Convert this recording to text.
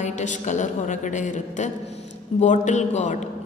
Whitish colour ಹೊರಗಡೆ ಇರುತ್ತೆ. Bottle gourd.